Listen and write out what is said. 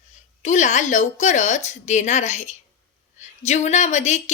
तुला लवकरच देणार आहे. जीवनामध्ये.